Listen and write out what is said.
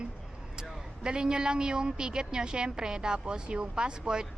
Dalhin nyo lang yung ticket nyo, syempre, tapos yung passport.